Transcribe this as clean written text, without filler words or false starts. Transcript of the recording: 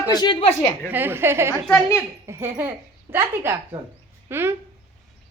पिशवीत बस या. आणि चल निघ. जाते का? चल. हम्म.